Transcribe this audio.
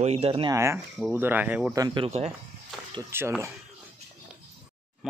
वो इधर नहीं आया, वो उधर आया है, वो टर्न पे रुका है। तो चलो।